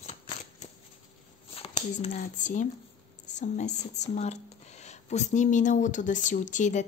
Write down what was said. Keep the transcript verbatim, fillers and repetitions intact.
Близнаци за месец март. Пусни миналото да си отиде.